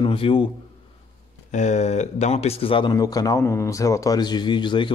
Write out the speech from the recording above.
Não viu, dá uma pesquisada no meu canal, nos relatórios de vídeos aí que